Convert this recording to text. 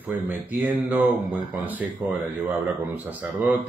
Fue metiendo, un buen consejo la llevó a hablar con un sacerdote.